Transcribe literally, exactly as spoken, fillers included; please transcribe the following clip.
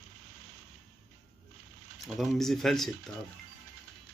Adam bizi felç etti abi.